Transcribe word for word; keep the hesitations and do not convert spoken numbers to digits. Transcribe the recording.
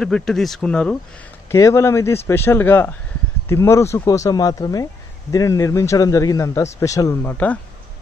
Bit తీసుకున్నారు. కేవలం ఇది స్పెషల్గా తిమ్మరుసు కోసం మాత్రమే దీనిని నిర్మించడం జరిగిందంట, స్పెషల్ అన్నమాట.